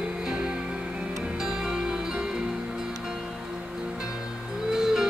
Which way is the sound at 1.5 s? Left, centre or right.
Centre.